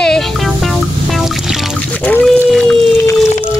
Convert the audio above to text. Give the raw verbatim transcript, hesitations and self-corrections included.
Wih.